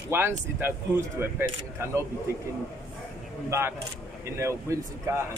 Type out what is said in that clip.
Once it accrues to a person, cannot be taken back in a whimsical.